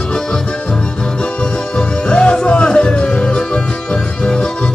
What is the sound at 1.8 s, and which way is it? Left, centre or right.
Music, centre.